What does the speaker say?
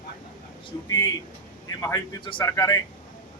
शेवटी हे महायुतीचं सरकार आहे.